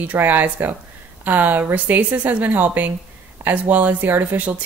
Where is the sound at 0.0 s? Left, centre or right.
Right.